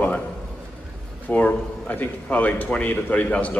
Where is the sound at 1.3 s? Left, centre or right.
Left.